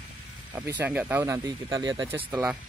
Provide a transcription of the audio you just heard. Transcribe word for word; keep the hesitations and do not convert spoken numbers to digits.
Tapi saya nggak tahu, nanti kita lihat aja setelah.